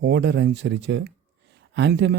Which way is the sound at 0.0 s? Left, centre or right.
Right.